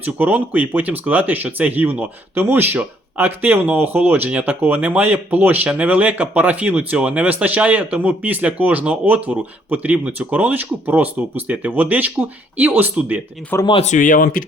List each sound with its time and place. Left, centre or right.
0.0 s speech: right
13.5 s speech: left